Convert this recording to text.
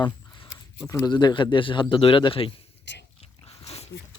আপনারা যদি দেখাতে এসে হাতটা ধরে দেখাই।